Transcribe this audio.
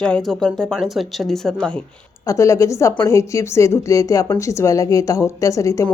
आहे जोपर्यंत पाणी स्वच्छ दिसत नाही. आता लगेचच आपण हे चिप्स हे धुतले ते आपण शिजवायला घेत आहोत. त्यासाठी ते.